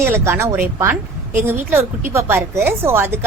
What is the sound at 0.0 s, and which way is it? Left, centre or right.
A woman's voice, right.